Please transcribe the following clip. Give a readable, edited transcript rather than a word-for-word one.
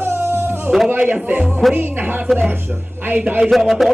ノバイアスでクリーンなハートで。はい、大丈夫。